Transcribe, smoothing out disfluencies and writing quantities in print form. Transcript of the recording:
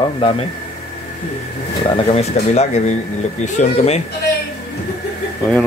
Ang dami. Wala na kami sa kabila, location kami. So, yun.